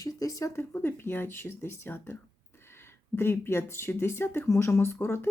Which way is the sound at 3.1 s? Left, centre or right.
Left.